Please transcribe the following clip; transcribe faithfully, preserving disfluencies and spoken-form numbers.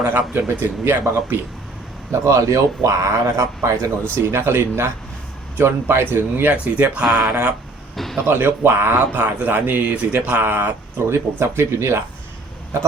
นะครับ จนไปถึงแยกบางกะปิ แล้วก็เลี้ยวขวานะครับ ไปถนนศรีนครินทร์นะ จนไปถึงแยกศรีเทพานะครับ แล้วก็เลี้ยวขวาผ่านสถานีศรีเทพาตรงที่ผมทำคลิปอยู่นี่แหละ แล้วก็